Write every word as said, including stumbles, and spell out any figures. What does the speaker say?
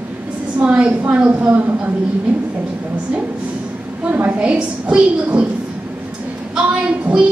This is my final poem of the evening. Thank you for listening. One of my faves, Queen LaQueef. I'm Queen.